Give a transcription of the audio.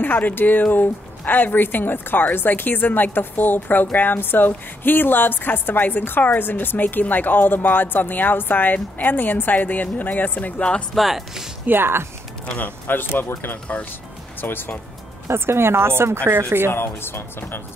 How to do everything with cars. Like he's in like the full program, so he loves customizing cars and just making like all the mods on the outside and the inside of the engine, I guess, and exhaust. But yeah. I don't know. I just love working on cars. It's always fun. That's gonna be an awesome career for you. It's not always fun. Sometimes it's